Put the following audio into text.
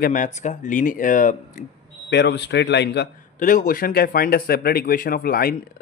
Maths का pair of straight line का। तो देखो क्वेश्चन क्या है, find a separate equation of line।